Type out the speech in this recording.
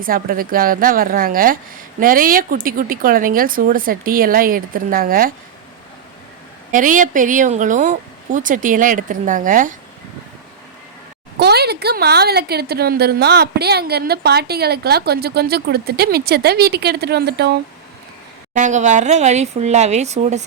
சாப்பிட்றதுக்காக தான் வர்றாங்க. நிறைய குட்டி குட்டி குழந்தைங்கள் சூட சட்டி எல்லாம் எடுத்திருந்தாங்க. நிறைய பெரியவங்களும் பூச்சட்டியெல்லாம் எடுத்திருந்தாங்க. கோயிலுக்கு மாவிளக்கு எடுத்துகிட்டு வந்திருந்தோம். அப்படியே அங்கேருந்து பாட்டிகளுக்கெல்லாம் கொஞ்சம் கொஞ்சம் கொடுத்துட்டு மிச்சத்தை வீட்டுக்கு எடுத்துகிட்டு வந்துட்டோம். நாங்கள் வர்ற வழி ஃபுல்லாகவே சூட.